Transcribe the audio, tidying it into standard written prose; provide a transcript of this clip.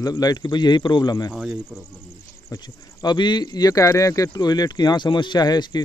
मतलब लाइट की भाई यही प्रॉब्लम है? हाँ, यही प्रॉब्लम है। अच्छा, अभी ये कह रहे हैं कि टॉयलेट की यहाँ समस्या है इसकी।